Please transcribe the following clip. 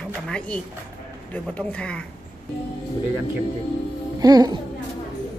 ເຮົາກໍມາອີກ ໂດຍບໍ່ຕ້ອງຖ້າ. ບໍ່ໄດ້ຢ້ານເຄັມຕິ?